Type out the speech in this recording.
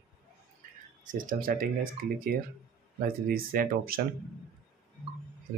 System setting guys, click here guys, reset option.